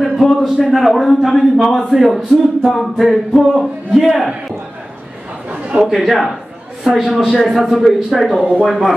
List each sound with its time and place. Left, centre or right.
0.0 s music: centre
5.8 s music: centre
6.8 s a man's voice: centre
7.3 s music: centre